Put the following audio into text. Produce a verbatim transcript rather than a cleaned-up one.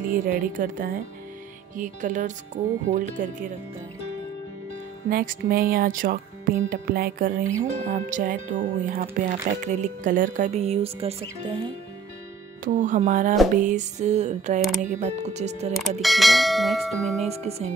लिए रेडी करता है। ये कलर्स को होल्ड करके रखता है। नेक्स्ट मैं यहाँ chalk paint apply कर रही हूँ। आप चाहे तो यहाँ पे आप एक्रेलिक कलर का भी यूज़ कर सकते हैं। तो हमारा बेस ड्राई होने के बाद कुछ इस तरह का दिखेगा। नेक्स्ट मैंने इसके सेंटर।